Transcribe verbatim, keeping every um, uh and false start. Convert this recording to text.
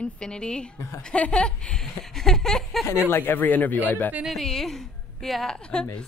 Infinity. And in like every interview, I bet. Infinity. Yeah. Amazing.